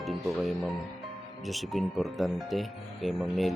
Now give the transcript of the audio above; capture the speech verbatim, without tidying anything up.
Din po kay Ma'am Josephine Portante, kay Ma'am Nelly.